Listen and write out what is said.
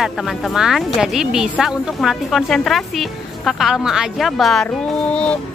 Teman-teman, jadi bisa untuk melatih konsentrasi. Kakak Alma aja baru.